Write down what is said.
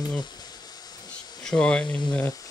Let's try it in the